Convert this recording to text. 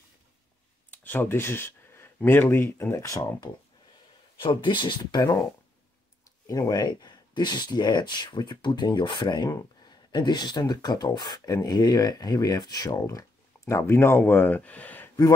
So this is merely an example. So this is the panel, in a way. This is the edge, what you put in your frame, and this is then the cutoff. And here we have the shoulder. Now we know we